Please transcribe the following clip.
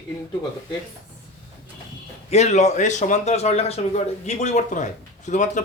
Into কত? X. এর সমান্তরাল সরলরেখার সমীকরণে কি পরিবর্তন হয়? শুধুমাত্র।